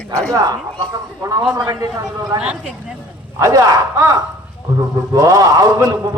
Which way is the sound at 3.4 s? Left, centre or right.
Right.